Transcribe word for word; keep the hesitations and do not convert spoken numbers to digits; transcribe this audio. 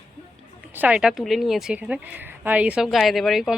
শাড়িটা তুলে নিয়েছি এখানে। আর এইসব গায়ে দেবার এই।